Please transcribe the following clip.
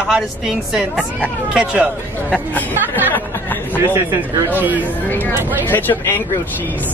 Hottest thing since ketchup. This since grilled cheese. Ketchup and grilled cheese.